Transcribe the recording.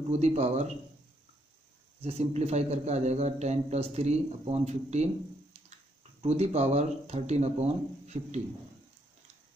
To the power, इसे simplify करके आ जाएगा 10 plus 3 upon 15 to the power 13 upon 15।